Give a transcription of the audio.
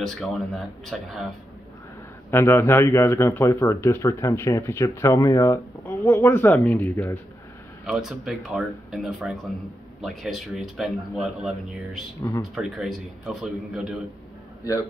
Us going in that second half. And now you guys are going to play for a District 10 championship. Tell me, what does that mean to you guys? Oh, it's a big part in the Franklin history. It's been, what, 11 years. It's pretty crazy. Hopefully we can go do it. Yeah.